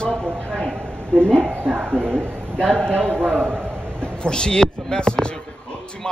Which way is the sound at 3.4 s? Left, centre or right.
Right.